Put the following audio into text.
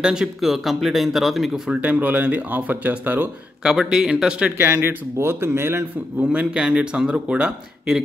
Internship complete అయిన తర్వాత మీకు full time role అనేది ఆఫర్ చేస్తారు. కాబట్టి interested candidates, both male and women candidates అందరూ కూడా ఈ